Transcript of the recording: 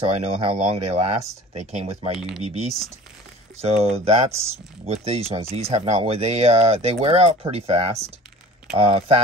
So I know how long they last. They came with my uvBeast. So that's with these ones. These have not, they wear out pretty fast.